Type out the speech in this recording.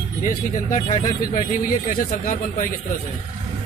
देश की जनता ठाठ ठाठ बैठी हुई है, कैसे सरकार बन पाएगी इस तरह से?